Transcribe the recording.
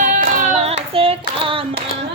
કાળા છે કામા.